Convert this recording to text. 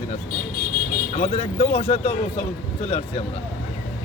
আমাদের একদম অসহায় অবস্থা চলে আসছি আমরা।